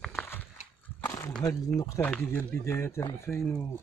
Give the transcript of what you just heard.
وهاد النقطة هذه ديال بداية 2000.